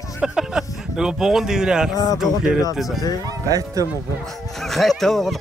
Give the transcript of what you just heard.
Нөгөө буган дэврээ алдсан түүх яриад байна. Гайтай мó буга. Гайтай буга.